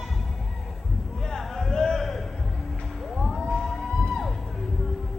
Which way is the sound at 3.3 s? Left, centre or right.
Centre.